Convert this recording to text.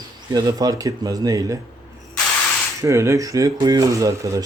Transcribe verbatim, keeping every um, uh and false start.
Ya da fark etmez neyle. Şöyle şuraya koyuyoruz arkadaşlar.